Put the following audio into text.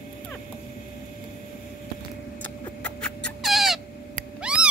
(no speech)